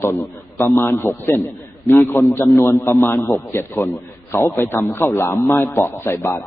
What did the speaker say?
ตนประมาณ6 เส้น มีคนจำนวนประมาณ6-7 คน เขาไปทำข้าวหลามไม้เปาะใส่บาตร